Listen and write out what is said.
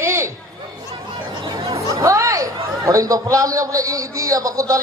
ᱦᱳᱭ᱾ ᱚᱸᱰᱮᱧ ᱵᱟᱯᱞᱟ ᱢᱮᱭᱟ ᱵᱚᱞᱮ ᱤᱧ ᱤᱫᱤᱭᱟ, ᱵᱟᱠᱚ ᱫᱟᱞ᱾